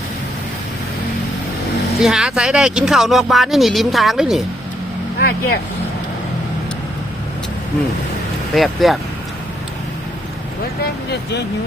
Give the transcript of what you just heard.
สิหาใส่ได้กินข้าวนอกบ้านนี่นี่ริมทางได้นี่ เจ๊ แซ่บแซ่บ เว้ยแต่มันจะเสียหิว